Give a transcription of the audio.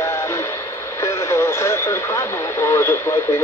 Service as a service club, or is it locally?